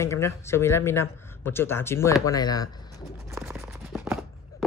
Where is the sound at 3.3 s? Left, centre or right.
Centre.